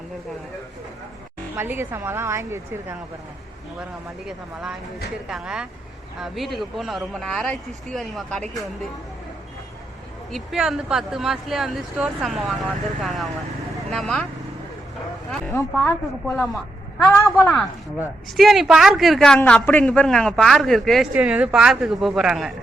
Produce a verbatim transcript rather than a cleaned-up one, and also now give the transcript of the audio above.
வந்திருக்காங்க. மல்லிகை சாமான்லாம் வாங்கி வச்சுருக்காங்க பாருங்க. இங்க பாருங்க, மல்லிகை சாமான்லாம் வாங்கி வச்சுருக்காங்க. வீட்டுக்கு போனோம். ரொம்ப நேரம் ஆயிடுச்சு ஸ்ரீவாணிமா கடைக்கு வந்து. இப்போயே வந்து பத்து மாதத்துலேயே வந்து ஸ்டோர் சாமான் வாங்க வந்திருக்காங்க அவங்க. என்னம்மா, பார்க்குக்கு போகலாமா? ஆ, வாங்க போகலாம். ஸ்ரீவாணி, பார்க் இருக்கு அங்கே. அப்படி இங்கே பாருங்க, அங்கே பார்க் இருக்கு. ஸ்ரீவாணி வந்து பார்க்குக்கு போக போகிறாங்க.